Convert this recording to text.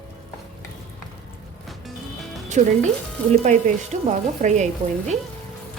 చూడండి, ఉల్లిపాయ పేస్ట్ బాగా ఫ్రై అయిపోయింది.